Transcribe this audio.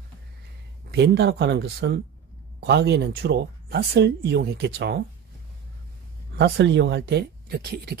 벤다라고 하는 것은 과거에는 주로 낫을 이용했겠죠. 낫을 이용할 때 이렇게 이렇게.